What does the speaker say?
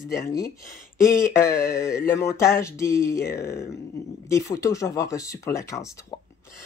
Dernier et le montage des photos que je vais avoir reçues pour la case 3.